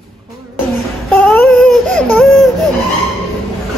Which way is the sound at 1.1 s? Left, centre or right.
Centre.